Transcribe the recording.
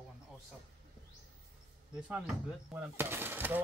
One also. This one is good. What I'm telling you. Go.